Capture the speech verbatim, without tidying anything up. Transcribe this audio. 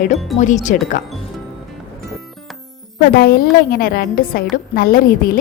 മൊരിച്ചെടുക്കാം. അപ്പോൾ അതാ എല്ലാം ഇങ്ങനെ രണ്ട് സൈഡും നല്ല രീതിയിൽ.